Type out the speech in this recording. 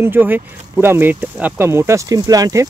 जो है पूरा आपका मोटा स्टीम प्लांट है।